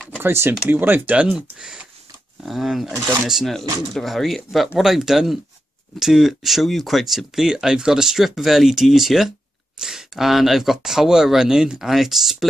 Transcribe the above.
quite simply, what I've done, and I've done this in a little bit of a hurry, but what I've done to show you quite simply, I've got a strip of LEDs here, and I've got power running, and it's split.